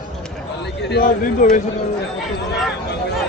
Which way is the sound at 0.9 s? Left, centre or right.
Left.